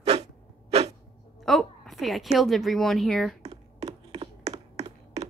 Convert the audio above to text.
Oh, I think I killed everyone here.